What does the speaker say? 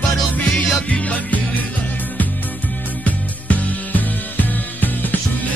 Baro bija.